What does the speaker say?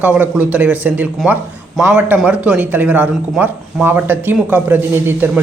அறக்காவலர் குழு தலைவர் செந்தில்குமார், மாவட்ட மருத்துவ அணி தலைவர் அருண்குமார், மாவட்ட திமுக பிரதிநிதி தெர்மல்.